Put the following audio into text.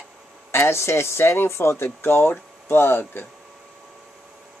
As his setting for The Gold Bug.